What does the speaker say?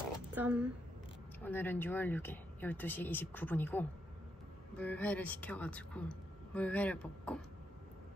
짠! 오늘은 6월 6일 12시 29분이고 물회를 시켜가지고 물회를 먹고.